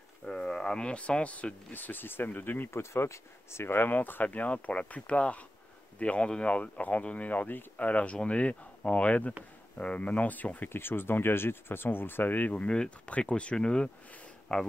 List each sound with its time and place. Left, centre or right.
0.3 s speech: centre; by 2.8 s left
2.8 s speech: left
10.7 s speech: left; by 14.7 s centre